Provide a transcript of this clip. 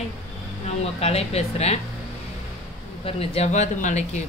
நான் உங்கள் கலை பேசுகிறேன். பாருங்கள், ஜவ்வாது மலைக்கு.